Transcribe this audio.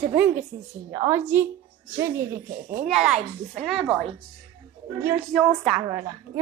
Per questo video oggi ci vedete che nella live di Final Boy io ci sono stato, raga. Io